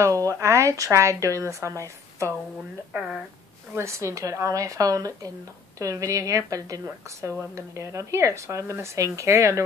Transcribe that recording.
So I tried doing this on my phone, or listening to it on my phone and doing a video here, but it didn't work. So I'm going to do it on here. So I'm going to sing Carrie Underwood.